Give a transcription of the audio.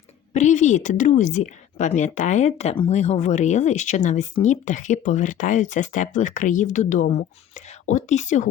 Привіт, друзі! Пам'ятаєте, ми говорили, що навесні птахи повертаються з теплих країв додому. От і сьогодні.